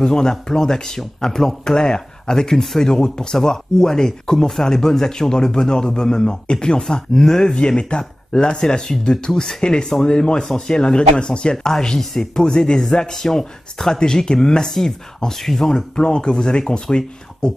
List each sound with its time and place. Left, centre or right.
0.0 s speech: centre
11.5 s speech: centre
16.0 s speech: left